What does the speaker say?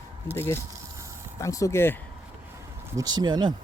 근데 이게 땅 속에 묻히면은.